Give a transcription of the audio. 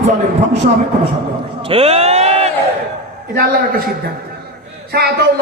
জালেম ধ্বংস হবে, কোনো সন্দেহ নেই। এটা আল্লাহর একটা সিদ্ধান্ত। শাহ।